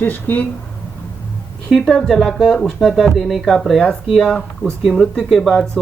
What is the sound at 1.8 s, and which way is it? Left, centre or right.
Speech, centre.